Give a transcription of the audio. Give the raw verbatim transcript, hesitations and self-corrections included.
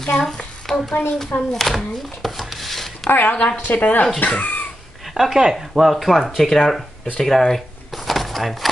Go opening from the front. All right, I'm gonna have to take that out. Interesting. Okay, well, come on, take it out. Just take it out, Ari. I'm.